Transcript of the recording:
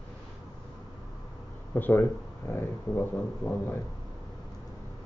Oh, sorry, I forgot one line.